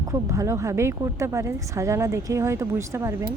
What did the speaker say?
খুব ভালোভাবেই করতে পারে, সাজানা দেখেই হয়তো বুঝতে পারবেন।